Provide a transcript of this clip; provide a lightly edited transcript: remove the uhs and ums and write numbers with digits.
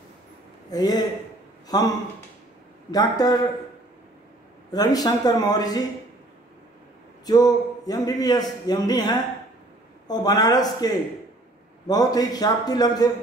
ये हम डॉक्टर रविशंकर मौर्य जी, जो MBBS MD हैं और बनारस के बहुत ही ख्यातिलब्ध।